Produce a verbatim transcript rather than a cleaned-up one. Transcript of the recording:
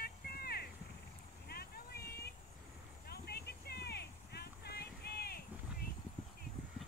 Turn. You have the lead. Don't make a change. Outside eight. Three, two,